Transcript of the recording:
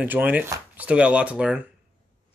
Enjoying it. Still got a lot to learn.